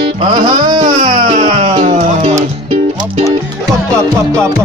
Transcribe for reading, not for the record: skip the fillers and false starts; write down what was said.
Ага. Па-па-па-па.